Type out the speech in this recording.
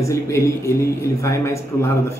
Mas ele vai mais pro lado da